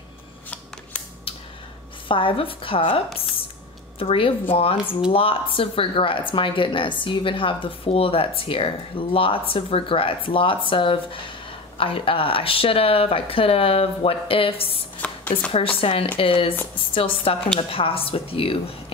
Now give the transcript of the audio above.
Five of Cups, Three of Wands, lots of regrets. My goodness, you even have the Fool that's here. Lots of regrets, lots of I should have, I could have, what ifs. This person is still stuck in the past with you.